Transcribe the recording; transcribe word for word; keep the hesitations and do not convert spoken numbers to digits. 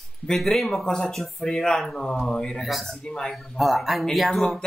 Vedremo cosa ci offriranno i ragazzi Esatto. di Microsoft. Allora, andiamo.